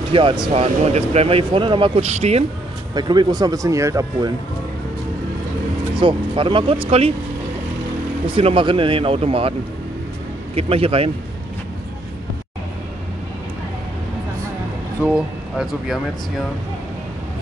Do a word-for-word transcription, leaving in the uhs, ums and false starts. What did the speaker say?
Tierarzt fahren. So, und jetzt bleiben wir hier vorne nochmal kurz stehen, weil ich glaube, ich muss noch ein bisschen Geld abholen. So, warte mal kurz, Colli. Muss hier nochmal rein in den Automaten. Geht mal hier rein. So, also wir haben jetzt hier